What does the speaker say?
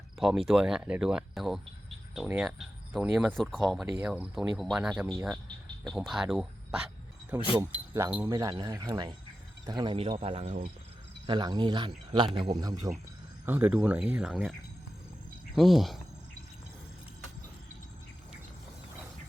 พอมีตัวนะฮะเดี๋ยวดูครับผม ตรงนี้มันสุดคลองพอดีครับผมตรงนี้ผมว่าน่าจะมีฮะเดี๋ยวผมพาดูไปท่านผู้ชมหลังนู้นไม่ลั่นนะฮะข้างในแต่ข้างในมีรอบปลาหลังครับผมแต่หลังนี่ลั่นลั่นนะผมท่านผู้ชมเอ้าเดี๋ยวดูหน่อยนี่หลังเนี่ย นี่